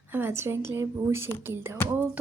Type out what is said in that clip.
Evet, renkleri bu şekilde oldu.